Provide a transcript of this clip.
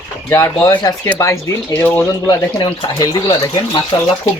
যার বয়স আজকে 22 দিন। এই ওজনগুলো দেখেন এবং হেলদিগুলো দেখেন, মাশাআল্লাহ খুব।